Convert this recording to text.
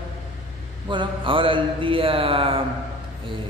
Bueno, ahora el día